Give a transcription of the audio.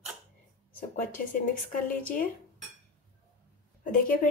सबको अच्छे से मिक्स कर लीजिए। और देखिए।